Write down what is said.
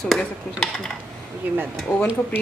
हो गया सब कुछ इसमें। ये मैदा। ओवन को प्री।